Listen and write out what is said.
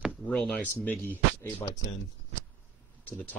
Real nice Miggy 8x10 to the top.